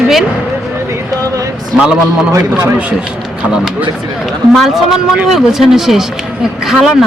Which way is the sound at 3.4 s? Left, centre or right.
Right.